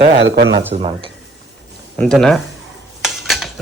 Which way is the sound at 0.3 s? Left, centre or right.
Right.